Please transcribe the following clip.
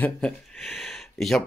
Ich habe